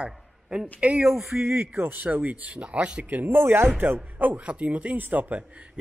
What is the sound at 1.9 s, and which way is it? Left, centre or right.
Speech, right.